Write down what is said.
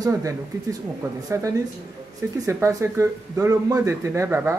D'un occultiste ou encore d'un sataniste, ce qui se passe, c'est que dans le monde des ténèbres là-bas,